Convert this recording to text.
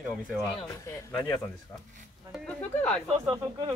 のお店は何屋さんですか？服があります。そうそう、服。